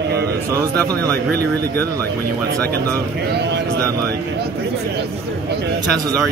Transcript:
So it was definitely like really, really good. Like when you went second though, because then like chances are.